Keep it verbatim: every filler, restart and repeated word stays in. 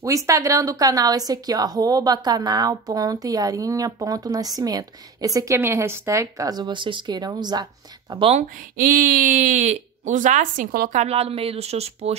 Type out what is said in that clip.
O Instagram do canal é esse aqui, ó, arroba canal ponto yarinha ponto nascimento. Esse aqui é minha hashtag, caso vocês queiram usar, tá bom? E usar assim, colocar lá no meio dos seus posts.